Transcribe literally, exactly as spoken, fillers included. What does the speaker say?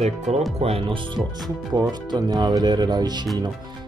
Eccolo qua il nostro supporto, andiamo a vedere da vicino.